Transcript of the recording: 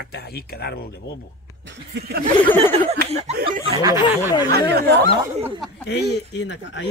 Ahí quedaron de bobo. No lo bajó la lágrima. Ey, y ahí.